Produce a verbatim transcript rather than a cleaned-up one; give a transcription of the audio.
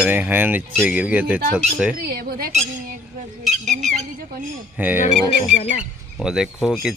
हैं नीचे गिर गए थे छत से। वो देखो है वो वो देखो कि।